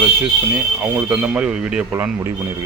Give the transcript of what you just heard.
Choose பண்ணி அவங்களுக்கு தகுந்த மாதிரி ஒரு வீடியோ போடலான்னு முடிவு பண்ணியிருக்கேன்.